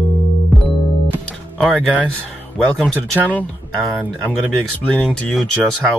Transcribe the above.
Alright guys, welcome to the channel, and I'm going to be explaining to you just how